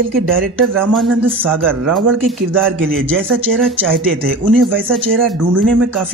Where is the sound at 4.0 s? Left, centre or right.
Right.